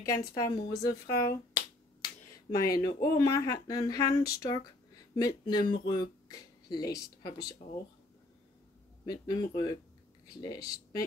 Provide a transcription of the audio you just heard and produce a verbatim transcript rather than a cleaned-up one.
Ganz famose Frau. Meine Oma hat einen Handstock mit einem Rücklicht. Habe ich auch. Mit einem Rücklicht.